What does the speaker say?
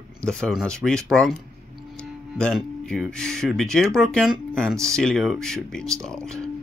The phone has resprung. Then you should be jailbroken and Sileo should be installed.